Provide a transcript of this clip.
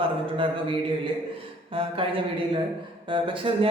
പറഞ്ഞിട്ടുണ്ടായിരുന്നു വീഡിയോയിൽ, കഴിഞ്ഞ വീഡിയോയിൽ. പക്ഷെ ഞാൻ